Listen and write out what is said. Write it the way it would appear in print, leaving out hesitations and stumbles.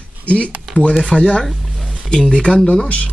Y puede fallar indicándonos.